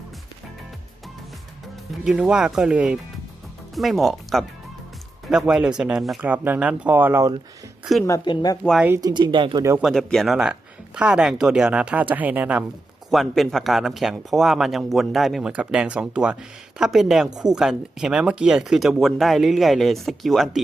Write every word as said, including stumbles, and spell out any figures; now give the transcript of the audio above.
ยูนิว่าก็เลย ไม่เหมาะกับ Black White Resonance นะครับ ดังนั้นพอเราขึ้นมาเป็น Black White จริง ๆ แดงตัวเดียวควรจะเปลี่ยนแล้วล่ะ ถ้าแดงตัวเดียวนะ ถ้าจะให้แนะนำควรเป็นผักกาดน้ำแข็ง เพราะว่ามันยังวนได้ไม่เหมือนกับแดง สอง ตัว ถ้าเป็นแดงคู่กันเห็นไหมเมื่อกี้คือจะวนได้เรื่อยๆเลย skill ulti.